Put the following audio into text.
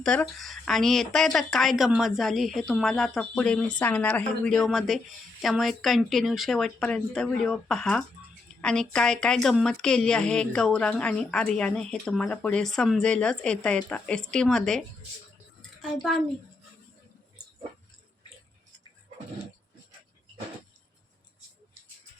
तर आणि येता येता काय गंमत झाली हे तुम्हाला आता पुढे मी सांगणार आहे व्हिडिओमध्ये, त्यामुळे कंटिन्यू शेवटपर्यंत व्हिडिओ पहा. आणि काय काय गंमत केली आहे गौरांग आणि आर्याने हे तुम्हाला पुढे समजेलच येता येता STमध्ये. पाणी.